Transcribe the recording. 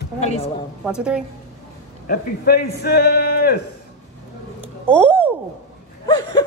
Jalisco. 1, 2, 3. Happy faces! Ooh!